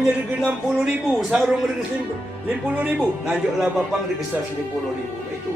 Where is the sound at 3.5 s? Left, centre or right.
Centre.